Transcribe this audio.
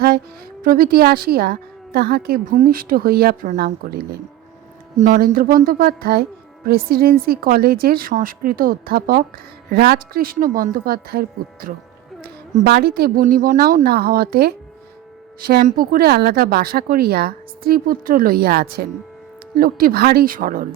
প্রভৃতি আসিয়া তাহাকে ভূমিষ্ঠ হইয়া প্রণাম করিলেন। নরেন্দ্র বন্দ্যোপাধ্যায় প্রেসিডেন্সি কলেজের সংস্কৃত অধ্যাপক রাজকৃষ্ণ বন্দ্যোপাধ্যায়ের পুত্র। বাড়িতে বনিবনাও না হওয়াতে শ্যামপুকুরে আলাদা বাসা করিয়া স্ত্রীপুত্র লইয়া আছেন। লোকটি ভারী সরল।